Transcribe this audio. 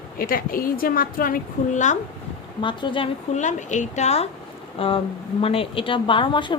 এটা এই যে মাত্র আমি খুললাম, মাত্র যে আমি খুললাম এইটা, মানে এটা 12 মাসের।